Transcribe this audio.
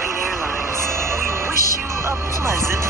Airlines, we wish you a pleasant